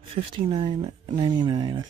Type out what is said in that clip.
$59.99.